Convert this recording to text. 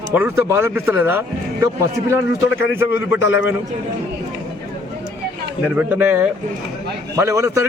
వాళ్ళు చూస్తే బాధ అనిపిస్తలేదా? ఇంకా పసిపిల్లని చూస్తుంటే కనీసం వదిలిపెట్టాలి ఆమెను. నేను వెంటనే మళ్ళీ ఎవరు వస్తారు?